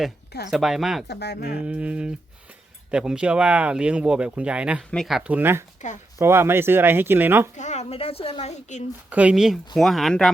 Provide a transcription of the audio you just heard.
ค่ะ สบายมาก สบายมาก แต่ผมเชื่อว่าเลี้ยงวัวแบบคุณยายนะ ไม่ขาดทุนนะ ค่ะ เพราะว่าไม่ได้ซื้ออะไรให้กินเลยเนาะ ค่ะ ไม่ได้ซื้ออะไรให้กิน เคยมีหัวหารรำ